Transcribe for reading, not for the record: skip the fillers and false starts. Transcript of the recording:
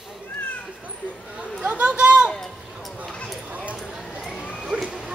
Go, go, go!